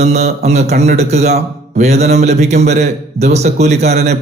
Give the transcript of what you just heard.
നിന്ന് അങ്ങ് കണ്ണെടുക്കുക. വേതനം ലഭിക്കും വരെ ദിവസക്കൂലിക്കാരനെ.